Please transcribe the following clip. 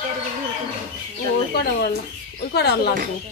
ওই কটা লাগবো।